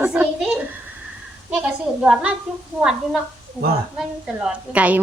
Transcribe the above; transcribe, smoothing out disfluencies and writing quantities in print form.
ซื้อดิแม่ก็ซื้อหยอดมาจุกหวดอยู่เนาะหยอดมาอยู่ตลอดอยู่ ไก่